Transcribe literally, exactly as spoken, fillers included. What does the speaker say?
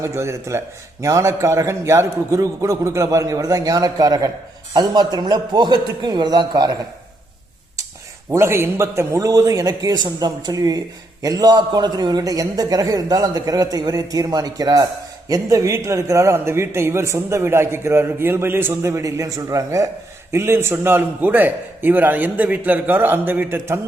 ஜோதிடத்தில் ஞானக்காரகன் யாருக்கு? குருவுக்கு கூட கொடுக்கல பாருங்க, இவர் தான் ஞானக்காரகன். அது மாத்திரமில்ல, போகத்துக்கும் இவர் தான் காரகன். உலக இன்பத்தை முழுவதும் எனக்கே சொந்தம் சொல்லி எல்லா கோணத்திலும் இவர்கிட்ட எந்த கிரகம் இருந்தாலும் அந்த கிரகத்தை இவரே தீர்மானிக்கிறார். எந்த வீட்டில் இருக்கிறாரோ அந்த வீட்டை இவர் சொந்த வீடாக்கிக்கிறார். இயல்பிலே சொந்த வீடு இல்லைன்னு சொல்றாங்க. இல்லைன்னு சொன்னாலும் கூட இவர் எந்த வீட்டில் இருக்காரோ அந்த வீட்டை தன்.